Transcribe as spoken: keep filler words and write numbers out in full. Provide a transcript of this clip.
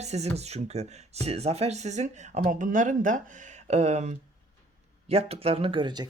Sizin çünkü. Zafer sizin ama bunların da e, yaptıklarını görecek.